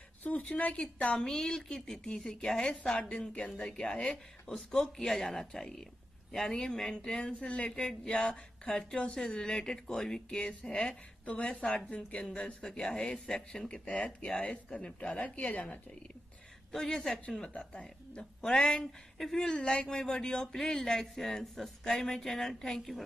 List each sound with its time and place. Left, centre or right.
0.2 s a sound: left
0.6 s a woman's voice: left
1.2 s speech: centre
3.0 s a man's voice: left
4.1 s a man's voice: centre; by 7.8 s left
7.8 s speech: centre
8.1 s a man's voice: left
10.4 s a man's voice: left
16.7 s speech: centre
18.4 s speech: centre
18.9 s speech: centre
19.3 s a man's voice: centre